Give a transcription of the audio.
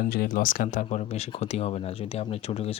যদি লস খান তারপরে বেশি ক্ষতি হবে না। যদি আপনি ছোটো কিছু।